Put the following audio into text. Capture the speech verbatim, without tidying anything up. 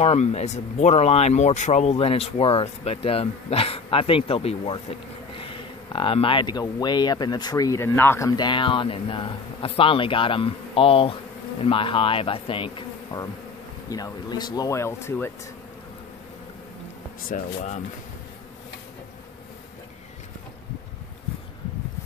Is borderline more trouble than it's worth, but um, I think they'll be worth it. Um, I had to go way up in the tree to knock them down, and uh, I finally got them all in my hive, I think, or, you know, at least loyal to it. So, um,